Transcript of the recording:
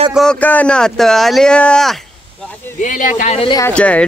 कोकणात आल्या. गेल्या कारल्या.